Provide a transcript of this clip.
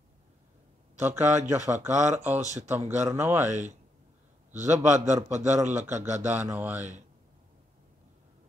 ته که جفاکار او ستمګر نه وای، زه به در په در لکه ګدا نه وای.